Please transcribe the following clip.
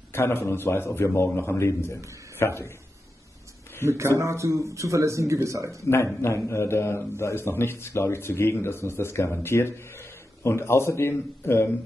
Keiner von uns weiß, ob wir morgen noch am Leben sind. Fertig. Mit keiner zuverlässigen Gewissheit. Nein, nein, da ist noch nichts, glaube ich, zugegen, das uns das garantiert. Und außerdem